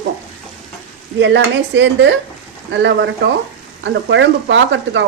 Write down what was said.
இது எல்லாமே சேர்ந்து நல்லா வரட்டும். அந்த குழம்பு பார்க்கறதுக்கு.